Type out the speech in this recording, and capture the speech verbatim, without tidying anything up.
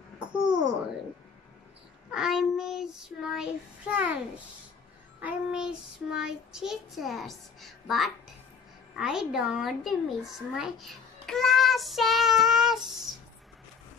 School. I miss my friends. I miss my teachers. But I don't miss my classes.